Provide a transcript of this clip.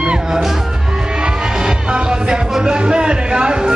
ไหมครับ ขอเสียงคนรักแม่หน่อยครับ